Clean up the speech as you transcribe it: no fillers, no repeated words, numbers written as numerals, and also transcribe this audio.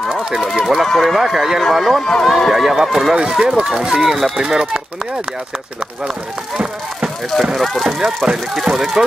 No, se lo llevó la quarterback, allá el balón, y allá va por el lado izquierdo, consiguen la primera oportunidad, ya se hace la jugada la defensiva. Es primera oportunidad para el equipo de Colts.